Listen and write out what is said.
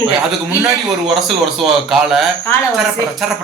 அதுக்கு முன்னாடி ஒரு உரசல் உரசுவ காலை. காலை உரசி. சரப்பட சரப்பட.